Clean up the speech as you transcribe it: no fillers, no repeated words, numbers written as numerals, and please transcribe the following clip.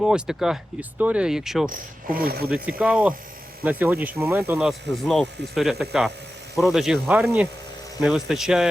Ось така історія. Якщо комусь буде цікаво, на сьогоднішній момент у нас знов історія така. Продажі гарні, не вистачає.